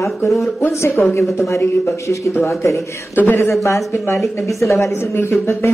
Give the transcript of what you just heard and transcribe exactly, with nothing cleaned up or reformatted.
करो और उनसे कहो कि वो तुम्हारे लिए बख्शिश की दुआ करें। तो फिर हज़रत माज़ बिन मालिक नबी सल्लल्लाहु अलैहि वसल्लम की खिदमत में।